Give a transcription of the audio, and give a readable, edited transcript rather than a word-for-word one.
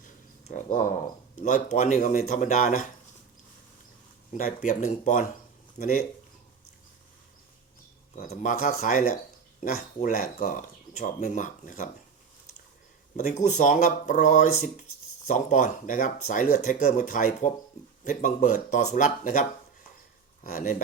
ก็100 ปอนด์นี่ก็ไม่ธรรมดานะ ได้เปรียบ1 ปอนด์วันนี้ ก็ทำมาค้าขายแหละนะคู่แรกก็ชอบไม่มากนะครับ มาถึงคู่ 2 ครับ112 ปอนด์นะครับ สายเลือดไทเกอร์มวยไทยพบเพชรบางเบิดต่อสุรัตน์นะครับ ใน